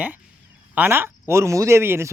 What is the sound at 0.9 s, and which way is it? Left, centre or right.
Speech, right.